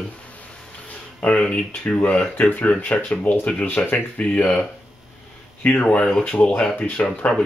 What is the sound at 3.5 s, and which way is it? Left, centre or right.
Speech, left.